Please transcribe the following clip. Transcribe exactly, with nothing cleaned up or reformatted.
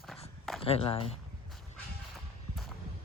ไกลหลาย